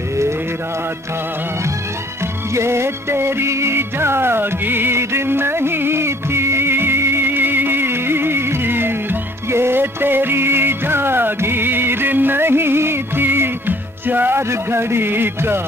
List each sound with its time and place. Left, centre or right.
2.5 s music: right
14.5 s a man's voice: right